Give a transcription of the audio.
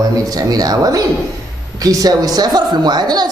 تعميل عوامل كيساوي صفر في المعادلة.